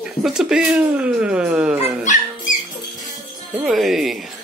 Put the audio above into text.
Lots of beer! Hooray!